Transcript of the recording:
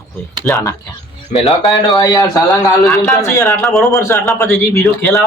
લે આ નાખ્યા. મેલો કાંઈ ડોહા યાર, સલંગ આલુ છું. આટલા છે યાર, આટલા બરોબર છે. આટલા પછી હજી બીજો ખેલ આવે.